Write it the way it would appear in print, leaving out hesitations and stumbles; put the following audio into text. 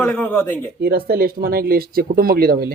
ಹೋದಂಗೆ. ಈ ರಸ್ತೆಯಲ್ಲಿ ಎಷ್ಟು ಮನೆಗಳು, ಎಷ್ಟು ಕುಟುಂಬಗಳಿದಾವೆ ಇಲ್ಲಿ?